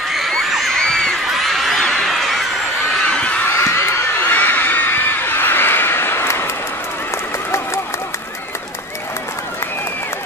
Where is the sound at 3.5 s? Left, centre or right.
Left.